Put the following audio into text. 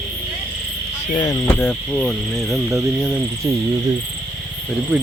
എന്റെ പൊന്നെ, ഇതെന്താ ഇതിനി എന്ത് ചെയ്യൂത്? ഒരു പിടി.